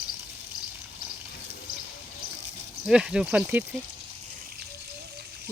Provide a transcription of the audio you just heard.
เออดูพรทิพย์สิ